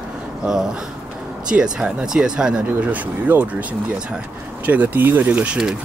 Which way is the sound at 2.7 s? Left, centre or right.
Right.